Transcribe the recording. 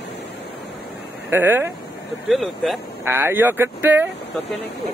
Gede lho, Dek. Ayo gede. Pedhot kene iki.